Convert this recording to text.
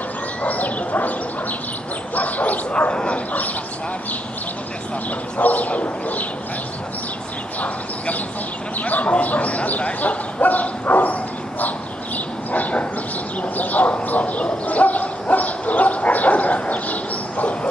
Porque a função do tranco não é punir, é atrás.